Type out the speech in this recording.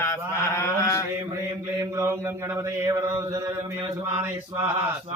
ఓం శ్రీం హ్రీం క్లీం గ్లౌం గం గణపతయే వరదమే సుమానయ స్వాహ.